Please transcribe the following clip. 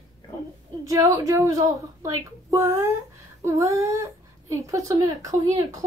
Joe was all like, what? What? And he puts them in a clean.